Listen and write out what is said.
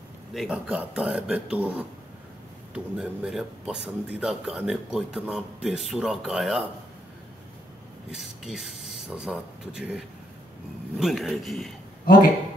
गाता है बे तू, तूने मेरे पसंदीदा गाने को इतना बेसुरा गाया, इसकी सजा तुझे मिलेगी। Okay.